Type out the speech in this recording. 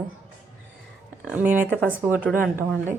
మేమైతే పసుపు కొట్టుడు అంటామండి.